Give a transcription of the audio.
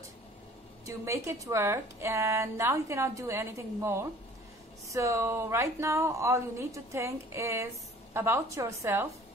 to make it work, and now you cannot do anything more. So right now all you need to think is about yourself.